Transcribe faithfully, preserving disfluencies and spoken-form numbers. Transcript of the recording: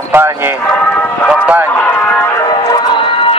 Compagni, compagni.